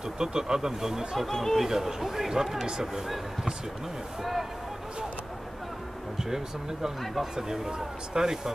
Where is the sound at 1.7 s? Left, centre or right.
Centre.